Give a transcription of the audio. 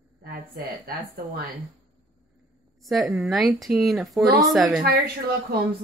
That's it. That's the one. Set in 1947. Long retired Sherlock Holmes.